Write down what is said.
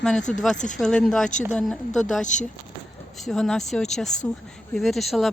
У мене тут 20 хвилин до дачі всього-навсього часу. І вирішила.